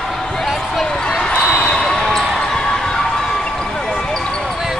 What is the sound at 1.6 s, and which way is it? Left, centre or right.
Basketball bounce, left.